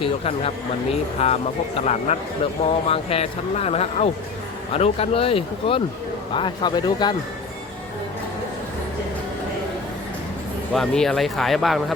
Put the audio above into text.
ทุกท่านครับ วันนี้พามาพบตลาดนัดเดอะมอลล์บางแคชั้นล่างนะครับ เอ้า มาดูกันเลยทุกคนไปเข้าไปดูกัน ว่ามีอะไรขายบ้างนะครับ